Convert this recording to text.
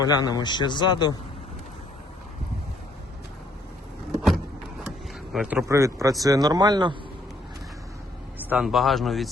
Поглянемо ще ззаду. Електропривід працює нормально. Стан багажного.